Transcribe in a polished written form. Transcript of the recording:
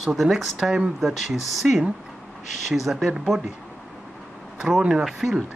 So the next time that she's seen, she's a dead body thrown in a field.